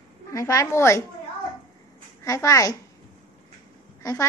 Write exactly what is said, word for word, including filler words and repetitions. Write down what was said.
High five មួយ High five High five.